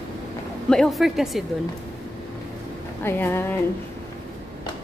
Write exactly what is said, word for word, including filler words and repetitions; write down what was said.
May offer kasi dun. Ayan.